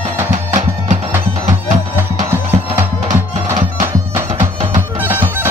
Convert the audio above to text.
(no speech)